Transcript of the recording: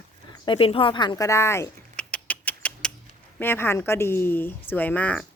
ไปเป็นพ่อพันธุ์ก็ได้ แม่พันธุ์ก็ดีสวยมาก